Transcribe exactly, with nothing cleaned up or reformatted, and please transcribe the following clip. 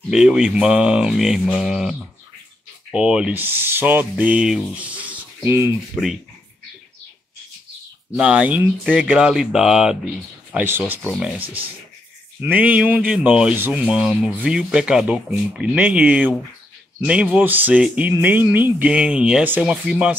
Meu irmão, minha irmã, olhe, só Deus cumpre na integralidade as suas promessas. Nenhum de nós, humano, vil pecador, cumpre, nem eu, nem você e nem ninguém. Essa é uma afirmação.